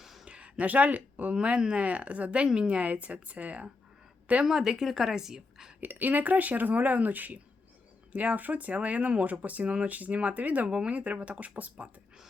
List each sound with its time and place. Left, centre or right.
0.0 s a sound: centre
0.3 s speech: right
1.4 s speech: centre
4.4 s a woman's voice: centre
5.8 s speech: right
10.7 s speech: right